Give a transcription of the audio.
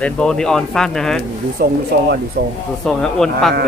Rainbow นีออนสั้นนะฮะ ดูทรงดูทรงก่อนดูทรง ดูทรงฮะอ้วนปัก